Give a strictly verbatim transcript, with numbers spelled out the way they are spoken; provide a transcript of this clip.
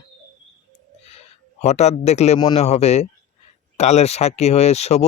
হঠাৎ দেখলে মনে হবে কালের সাক্ষী হয়ে সবুজ।